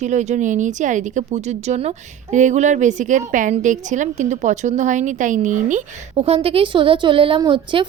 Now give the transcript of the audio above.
ছিল, ওই জন্য নিয়ে নিয়েছি। আর এদিকে পুজোর জন্য রেগুলার বেসিকের প্যান্ট দেখছিলাম, কিন্তু পছন্দ হয়নি তাই নিইনি। ওখান থেকেই সোজা চলে এলাম হচ্ছে।